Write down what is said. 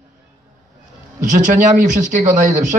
Z życzeniami wszystkiego najlepszego.